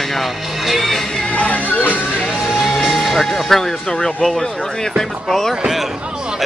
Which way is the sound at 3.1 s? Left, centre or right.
Centre.